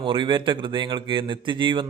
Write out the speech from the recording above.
മുറിവേറ്റ ഹൃദയങ്ങൾക്ക് നിത്യജീവൻ.